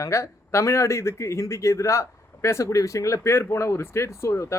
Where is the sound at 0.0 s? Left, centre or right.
Left.